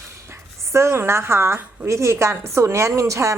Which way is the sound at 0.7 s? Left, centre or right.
Right.